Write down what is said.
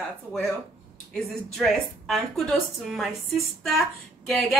As well is this dress, and kudos to my sister Gege.